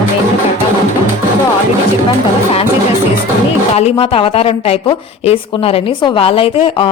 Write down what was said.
మెయిన్గా కట్టాలంట. So already చెప్పాను కదా, ఫ్యాన్సీ డ్రెస్ వేసుకుని కాళీమాత అవతారం టైపు వేసుకున్నారని. సో వాళ్ళైతే